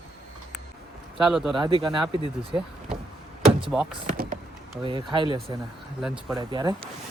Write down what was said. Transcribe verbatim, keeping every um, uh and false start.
ચાલો, તો રાધિકાને આપી દીધું છે લંચ બોક્સ. હવે એ ખાઈ લેશે ને લંચ પડે ત્યારે.